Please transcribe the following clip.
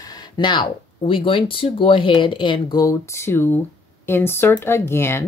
Now, we're going to go ahead and go to insert again.